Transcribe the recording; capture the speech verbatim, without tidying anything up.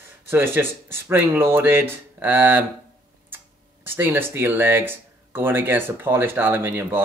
So it's just spring loaded, um, stainless steel legs going against a polished aluminium body.